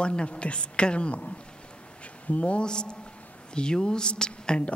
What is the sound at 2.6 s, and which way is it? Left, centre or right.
A woman's voice, left.